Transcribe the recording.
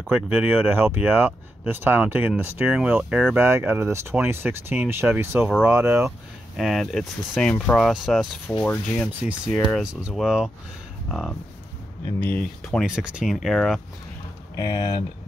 A quick video to help you out. This time I'm taking the steering wheel airbag out of this 2016 Chevy Silverado, and it's the same process for GMC Sierras as well in the 2016 era. And